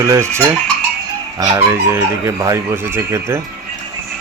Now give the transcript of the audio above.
চলে এসছে। আর এই যে এদিকে ভাই বসেছে খেতে।